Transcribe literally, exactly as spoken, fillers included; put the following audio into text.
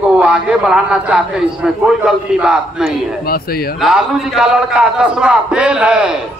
को आगे बढ़ाना चाहते हैं, इसमें कोई गलती बात नहीं है। बात सही है। लालू जी का लड़का दसवां फेल है।